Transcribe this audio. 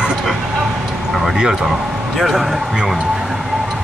なんかリアルだな。リアルだね。妙に。